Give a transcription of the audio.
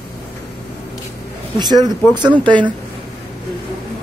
O cheiro de porco você não tem, né?